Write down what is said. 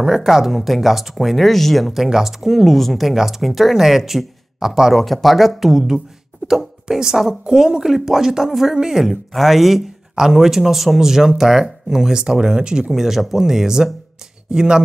Mercado, não tem gasto com energia, não tem gasto com luz, não tem gasto com internet, a paróquia paga tudo. Então eu pensava, como que ele pode estar no vermelho? Aí, à noite, nós fomos jantar num restaurante de comida japonesa e na